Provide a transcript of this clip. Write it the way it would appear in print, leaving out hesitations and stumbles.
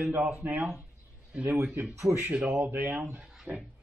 End off now, and then we can push it all down. Okay.